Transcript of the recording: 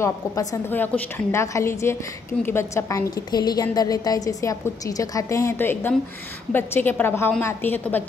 आपको पसंद हो, या कुछ ठंडा खा लीजिए, क्योंकि बच्चा पानी की थैली के अंदर रहता है। जैसे आप कुछ चीज़ें खाते हैं तो एकदम बच्चे के प्रभाव में आती है, तो बच्चा।